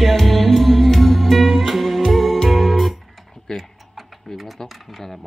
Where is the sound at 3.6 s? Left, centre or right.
Centre.